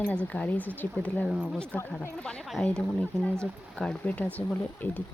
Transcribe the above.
না যে গাড়ি এসে চেপে দিলে একদম অবস্থা খারাপ। আর এই দেখুন এখানে যে কার্পেট আছে বলে এদিক।